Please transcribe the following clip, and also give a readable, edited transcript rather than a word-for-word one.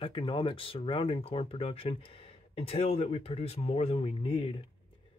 Economics surrounding corn production entail that we produce more than we need.